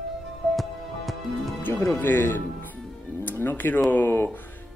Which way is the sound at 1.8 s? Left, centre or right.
Left.